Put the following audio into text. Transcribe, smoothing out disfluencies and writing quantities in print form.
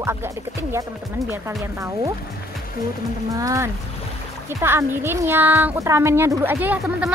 Agak deketin ya teman-teman biar kalian tahu. Tuh teman-teman, kita ambilin yang Ultramannya dulu aja ya teman-teman.